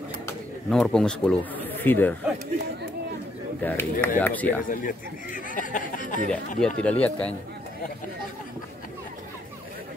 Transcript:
Nomor punggung 10 Feeder dari Gapsi A. Tidak, dia tidak lihat kayaknya.